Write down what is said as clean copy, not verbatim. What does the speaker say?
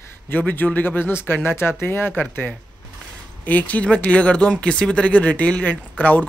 जो भी ज्वेलरी का बिजनेस करना चाहते हैं या करते हैं। एक चीज़ मैं क्लियर कर दूँ, हम किसी भी तरह की retail and crowd.